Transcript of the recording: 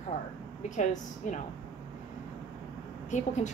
Car because, you know, people can.